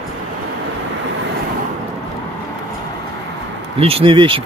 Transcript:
Личные вещи.